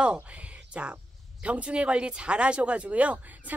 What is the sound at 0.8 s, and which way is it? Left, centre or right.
Speech, right.